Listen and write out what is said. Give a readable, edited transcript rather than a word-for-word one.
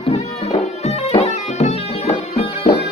(no speech)